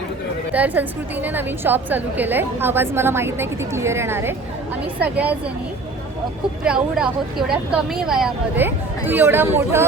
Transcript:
तर संस्कृतीने नवीन शॉप चालू केलं आहे. आवाज मला माहीत नाही किती क्लिअर येणार आहे. आम्ही सगळ्याजणी खूप प्राऊड आहोत की एवढ्या कमी वयामध्ये तू एवढा मोठं.